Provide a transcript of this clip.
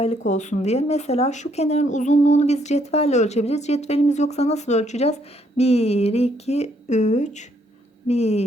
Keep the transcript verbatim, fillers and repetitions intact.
Olsun diye. Mesela şu kenarın uzunluğunu biz cetvelle ölçebiliriz. Cetvelimiz yoksa nasıl ölçeceğiz? bir, iki, üç, bir.